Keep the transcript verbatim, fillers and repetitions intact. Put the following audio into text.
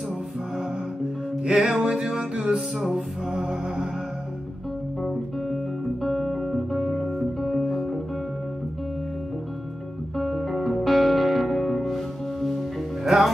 So far, yeah, we're doing good so far. I